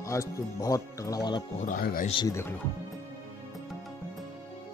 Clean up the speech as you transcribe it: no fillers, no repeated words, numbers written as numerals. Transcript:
आज तो बहुत तगड़ा वाला कोहरा है गाइस, ये देख लो।